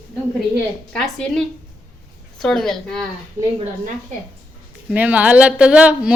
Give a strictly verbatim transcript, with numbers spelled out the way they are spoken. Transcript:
ડુંગળી હે કાશી ની. સોડવેલ. હા, લીમડો નાખે. મેં હાલત તો જો.